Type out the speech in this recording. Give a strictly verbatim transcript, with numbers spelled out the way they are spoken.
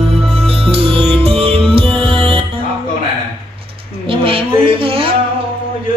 Người tìm nhau. Đó, câu này nè. Nhưng mà em không biết hát.